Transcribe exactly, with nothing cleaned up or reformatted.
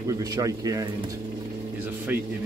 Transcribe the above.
With a shaky hand is a feat in.